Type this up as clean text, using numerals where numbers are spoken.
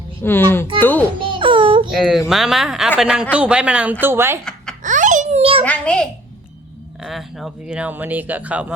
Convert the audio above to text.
ตู้ เออ มา มา เอาไปนั่งตู้ไป มานั่งตู้ไป นั่งนี่ เนาะ พี่น้อง มื้อนี้ก็เข้ามา